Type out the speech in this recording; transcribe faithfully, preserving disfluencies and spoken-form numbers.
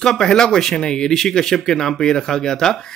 का पहला क्वेश्चन है ये, ऋषि कश्यप के नाम पे ये रखा गया था।